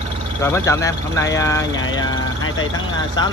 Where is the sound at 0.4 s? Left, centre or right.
Centre.